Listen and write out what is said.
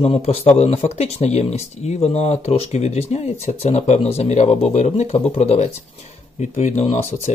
Проставлена фактична ємність, і вона трошки відрізняється. Це, напевно, заміряв або виробник, або продавець. Відповідно, у нас оце.